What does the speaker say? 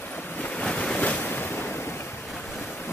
(no speech)